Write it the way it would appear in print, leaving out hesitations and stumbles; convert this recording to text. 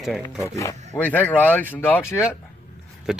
Think, puppy? What do you think, Riley? Some dog shit? The